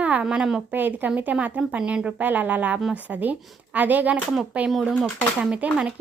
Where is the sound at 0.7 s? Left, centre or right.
Right.